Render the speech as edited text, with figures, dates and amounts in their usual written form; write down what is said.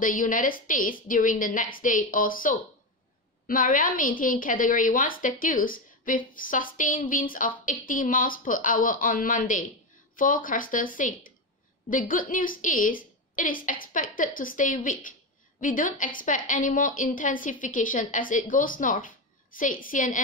The United States during the next day or so. Maria maintained Category 1 status with sustained winds of 80 miles per hour on Monday, forecasters said. The good news is, it is expected to stay weak. We don't expect any more intensification as it goes north, said CNN.